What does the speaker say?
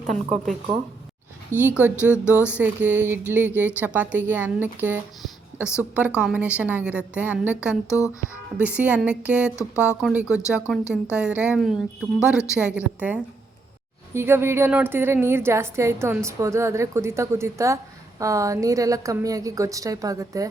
ತಂದ್ಕೋಬೇಕು. ಈ ಗೊಜ್ಜು ದೋಸೆಗೆ, ಇಡ್ಲಿಗೆ, ಚಪಾತಿಗೆ, ಅನ್ನಕ್ಕೆ ಸೂಪರ್ ಕಾಂಬಿನೇಷನ್ ಆಗಿರುತ್ತೆ. ಅನ್ನಕ್ಕಂತೂ ಬಿಸಿ ಅನ್ನಕ್ಕೆ ತುಪ್ಪ ಹಾಕ್ಕೊಂಡು ಈ ಗೊಜ್ಜು ಹಾಕ್ಕೊಂಡು ತಿಂತಾಯಿದ್ರೆ ತುಂಬ ರುಚಿಯಾಗಿರುತ್ತೆ. ಈಗ ವಿಡಿಯೋ ನೋಡ್ತಿದ್ರೆ ನೀರು ಜಾಸ್ತಿ ಆಯಿತು ಅನಿಸ್ಬೋದು, ಆದರೆ ಕುದೀತಾ ಕುದೀತಾ ನೀರೆಲ್ಲ ಕಮ್ಮಿಯಾಗಿ ಗೊಜ್ಜು ಟೈಪ್ ಆಗುತ್ತೆ.